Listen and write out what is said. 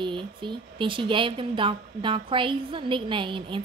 See? Then she gave them Don Crazy nickname and